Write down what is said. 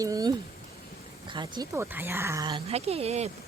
가지도 다양하게.